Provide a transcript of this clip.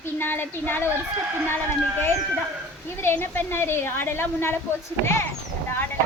பின்னால பின்னால ஒரு ஸ்டெப் பின்னால வந்துட்டே இருக்குதான். இவர் என்ன பண்ணாரு, ஆடெல்லாம் முன்னால போச்சுல்ல, அந்த ஆடெல்லாம்.